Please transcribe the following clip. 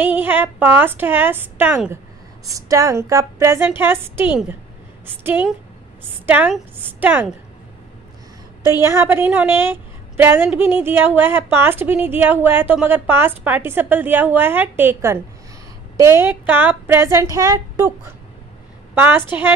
नहीं है, पास्ट है स्टंग, स्टंग का प्रेजेंट है sting, sting, stung, stung. तो यहाँ पर इन्होंने प्रेजेंट भी नहीं दिया हुआ है, पास्ट भी नहीं दिया हुआ है, तो मगर पास्ट पार्टिसिपल दिया हुआ है टेकन। टेक का प्रेजेंट है टुक, पास्ट है।